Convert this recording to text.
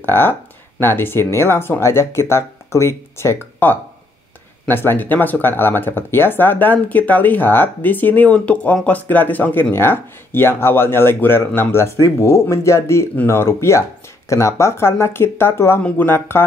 Nah, di sini langsung aja kita klik check out. Nah, selanjutnya masukkan alamat cepat biasa dan kita lihat di sini untuk ongkos gratis ongkirnya yang awalnya reguler 16.000 menjadi 0 rupiah. Kenapa? Karena kita telah menggunakan